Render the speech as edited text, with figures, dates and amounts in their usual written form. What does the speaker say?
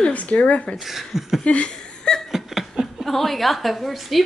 Obscure reference. Oh my god, we're stupid.